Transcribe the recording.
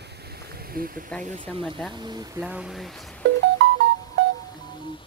Dito tayo sa madaming flowers. Ayan.